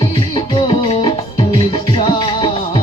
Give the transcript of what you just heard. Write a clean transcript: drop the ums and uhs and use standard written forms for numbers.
গো নিশ্চয়।